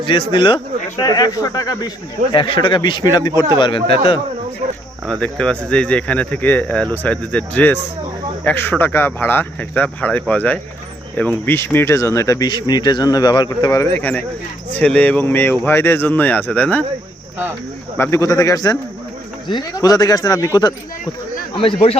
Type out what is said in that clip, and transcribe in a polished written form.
Dress নিল। 100 টাকা 20 minute. 100 টাকা 20 মিনিট আপনি পড়তে পারবেন, তাই তো? আমরা দেখতে পাচ্ছি যে এই যে এখানে থেকে লুসাইদের যে ড্রেস 100 টাকা ভাড়া, একটা ভাড়ায় পাওয়া যায় এবং 20 মিনিটের জন্য, এটা 20 মিনিটের জন্য ব্যবহার করতে পারবে। এখানে ছেলে এবং মেয়ে উভয়দের জন্যই আছে, তাই না? আপনি কোথা থেকে আসছেন? কোথা থেকে আসছেন আপনি? কোথা? আমি বরিশাল।